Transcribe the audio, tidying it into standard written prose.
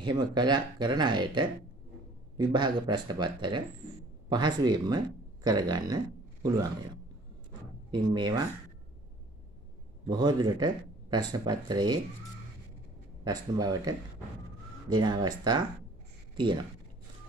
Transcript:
එහෙම කරන අයට විභාග ප්‍රශ්න පත්‍ර පහසුවෙන්ම කරගන්න පුළුවන් වෙනවා. ඉතින් මේවා බොහෝ දුරට ප්‍රශ්න පත්‍රයේ ප්‍රශ්න බවට දෙන අවස්ථා තියෙනවා.